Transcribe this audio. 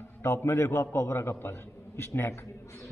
Top में देखो आप कोबरा का फल, स्नैक।